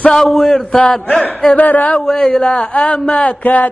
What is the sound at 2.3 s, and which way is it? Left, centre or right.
Speech, left.